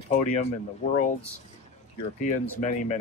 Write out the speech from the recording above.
Podium in the Worlds, Europeans, many, many.